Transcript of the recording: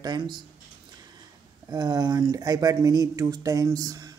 Times, and iPad mini 2 times.